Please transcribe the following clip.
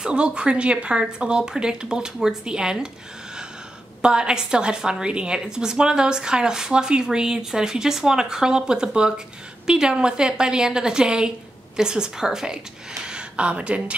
It's a little cringy at parts, a little predictable towards the end, but I still had fun reading it. It was one of those kind of fluffy reads that if you just want to curl up with a book, be done with it by the end of the day, this was perfect. It didn't